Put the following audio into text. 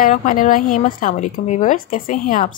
अस्सलाम वालेकुम व्यूअर्स, कैसे हैं आप?